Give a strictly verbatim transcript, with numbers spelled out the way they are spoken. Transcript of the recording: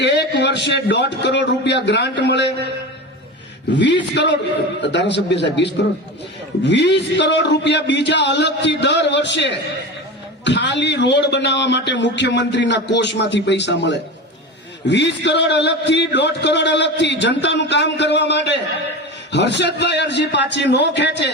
એક વર્ષે દોઢ કરોડ રૂપિયા ગ્રાન્ટ મળે. વીસ કરોડ, ધારાસભ્ય સાહેબ, વીસ કરોડ, વીસ કરોડ રૂપિયા બીજા અલગથી દર વર્ષે ખાલી રોડ બનાવવા માટે મુખ્યમંત્રીના કોષમાંથી પૈસા મળે. વીસ કરોડ અલગથી, દોઢ કરોડ અલગથી જનતાનું કામ કરવા માટે. હર્ષદભાઈ અરજી પાછી નો ખેંચે.